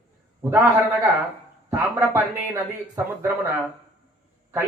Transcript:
ఉదాహరణగా తామ్రపర్ణి నది సముద్రమున.